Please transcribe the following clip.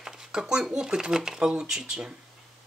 Какой опыт вы получите?